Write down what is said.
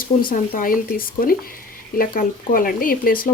Spoons అంత oil తీసుకొని ఇలా కలుపుకోవాలండి. ఈ ప్లేస్లో.